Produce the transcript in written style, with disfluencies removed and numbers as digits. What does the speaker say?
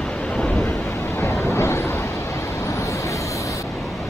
(no speech)